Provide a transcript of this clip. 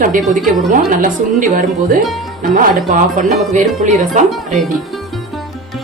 அப்படியே கொதிக்க விடுவோம். நல்லா சுண்டி வரும்போது நம்ம அடுப்பை ஆஃப் பண்ணி நமக்கு வெறும் புளி ரசம் ரெடி.